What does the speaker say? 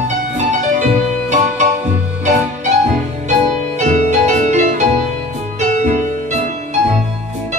(no speech)